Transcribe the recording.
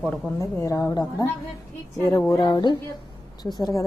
పడుకుంది వేరే ఆవిడ అక్కడ, వేరే ఊరావిడ. చూసారు కదా.